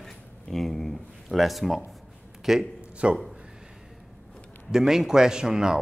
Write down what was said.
in last month. Okay, so the main question now,